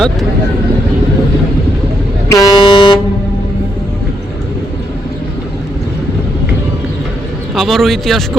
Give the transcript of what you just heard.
আবারও ইতিহাস।